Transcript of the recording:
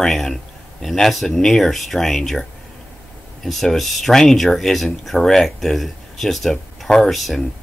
Friend, and that's a near stranger. And so a stranger isn't correct. It's just a person.